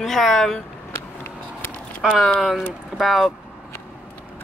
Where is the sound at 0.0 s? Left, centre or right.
Centre.